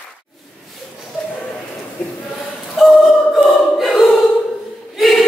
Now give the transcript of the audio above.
U, U,